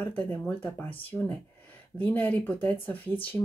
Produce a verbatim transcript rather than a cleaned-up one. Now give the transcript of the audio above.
Parte de multă pasiune. Vineri puteți să fiți și